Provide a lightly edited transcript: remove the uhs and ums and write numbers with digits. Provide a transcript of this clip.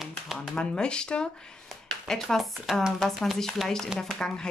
Einfahren. Man möchte etwas, was man sich vielleicht in der Vergangenheit